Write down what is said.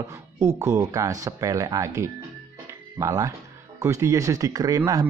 uga kasepelekake. Malah Gusti Yesus dikrenah.